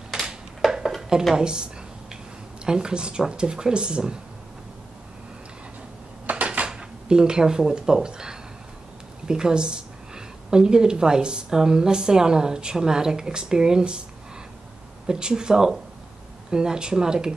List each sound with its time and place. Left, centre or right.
0.7 s dishes: centre
1.3 s a woman's voice: centre
6.3 s dishes: right
6.7 s a woman's voice: centre
15.0 s a woman's voice: centre